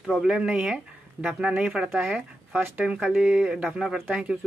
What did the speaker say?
Problem नहीं है, ढपना नहीं पड़ता है। फर्स्ट टाइम खाली ढपना पड़ता है क्योंकि।